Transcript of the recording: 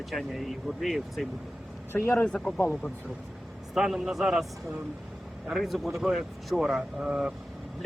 Постачання і води в цей будинок. Чи є ризик обвалу конструкції? Станом на зараз ризику такого, як вчора,